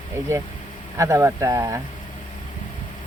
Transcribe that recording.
এই যে আদা বাটা।